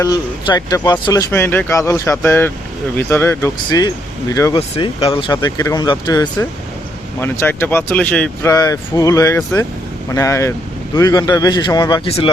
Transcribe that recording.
4টা 45 মিনিটে কাজল সাথের ভিতরে ঢুকছি, ভিডিও করছি। কাজল সাথে কীরকম যাত্রী হয়েছে, মানে 4টা 45 এই প্রায় ফুল হয়ে গেছে, মানে 2 ঘন্টার বেশি সময় বাকি ছিল।